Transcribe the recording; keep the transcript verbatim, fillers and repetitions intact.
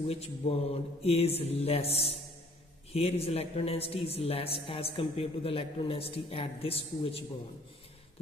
O H bond is less. Here is electron density is less as compared to the electron density at this O H bond.